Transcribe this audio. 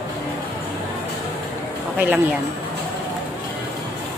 Okay lang yan.